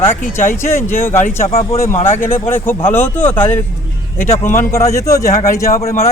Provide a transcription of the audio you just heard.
তারা কি চাইছেন যে গাড়ি চাপা পড়ে মারা গেলে পরে খুব ভালো হতো, তাদের এটা প্রমাণ করা যেত যে হ্যাঁ গাড়ি চাপা পড়ে মারা।